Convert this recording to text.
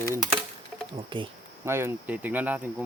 Okay. Ngayon, titignan natin kung